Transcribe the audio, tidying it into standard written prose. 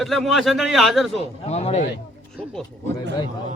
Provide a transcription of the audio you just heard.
એટલે હું આ સંદણી હાજર છું. શું કહો છો?